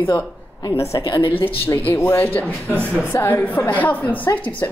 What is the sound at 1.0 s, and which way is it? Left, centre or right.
Speech, left.